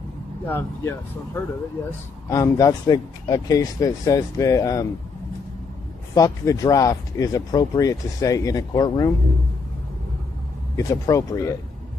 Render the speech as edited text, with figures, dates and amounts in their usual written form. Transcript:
Yes, I've heard of it, yes. That's a case that says that fuck the draft is appropriate to say in a courtroom. It's appropriate.